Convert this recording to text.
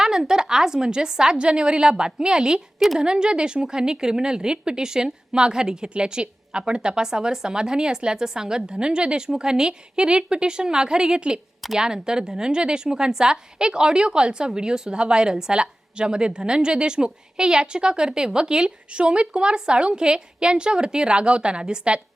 त्यानंतर आज म्हणजे 7 जानेवारीला बातमी आली ती धनंजय देशमुखांनी criminal writ petition माघारी घेतल्याची. आपण तपासावर समाधानी असल्याचं सांगत धनंजय देशमुखांनी ही रिट पिटिशन माघारी घेतली. यानंतर धनंजय देशमुखांचा एक ऑडिओ कॉलचा व्हिडिओ सुद्धा व्हायरल झाला, ज्यामध्ये धनंजय देशमुख हे याचिकाकर्ते वकील शोमित कुमार साळुंखे यांच्यावरती रागावताना दिसतात.